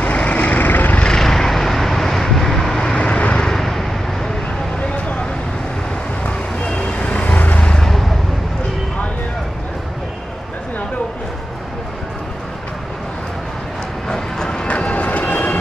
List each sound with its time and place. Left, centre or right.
0.0 s vehicle: left
1.1 s vehicle: centre
3.0 s vehicle: left
3.4 s vehicle: centre
4.9 s vehicle: left
6.2 s vehicle: left
7.7 s a sound: centre
14.0 s run: centre
14.7 s vehicle: left